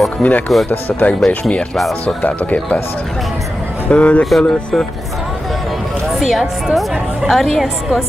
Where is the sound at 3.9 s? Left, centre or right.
Left.